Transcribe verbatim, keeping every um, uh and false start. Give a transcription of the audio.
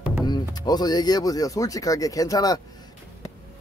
음, 어서 얘기해보세요. 솔직하게 괜찮아.